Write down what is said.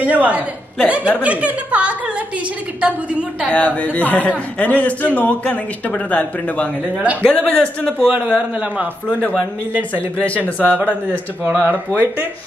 ഞാൻ വാങ്ങാം അല്ലേ? നിർബന്ധമില്ല. എന്റെ പാകമുള്ള ടീഷർട്ട് കിട്ടാൻ ബുദ്ധിമുട്ടാണ്. എനിക്ക് ജസ്റ്റ് ഒന്ന് നോക്കാൻ നിങ്ങൾക്ക് ഇഷ്ടപ്പെടുന്ന താല്പര്യം വാങ്ങല്ലേ. ഞങ്ങളെ ഗതപ്പോ ജസ്റ്റ് ഒന്ന് പോവാണ്. വേറെ ഒന്നുമല്ല, നമ്മ അഫ്ലുവിന്റെ 1 മില്യൺ സെലിബ്രേഷൻ ഉണ്ട്. സോ അവിടെ ഒന്ന് ജസ്റ്റ് പോകണം. അവിടെ പോയിട്ട്.